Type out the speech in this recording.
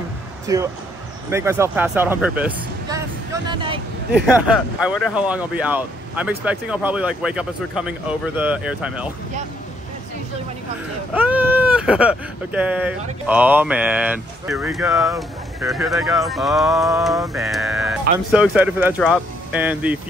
To make myself pass out on purpose. Yes, go night night. Yeah. I wonder how long I'll be out. I'm expecting I'll probably like wake up as we're coming over the airtime hill. Yep, that's usually when you come to. Okay. Oh man. Here we go. Here they go. Oh man. I'm so excited for that drop and the